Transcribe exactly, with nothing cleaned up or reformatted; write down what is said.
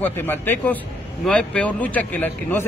Guatemaltecos, no hay peor lucha que la que no se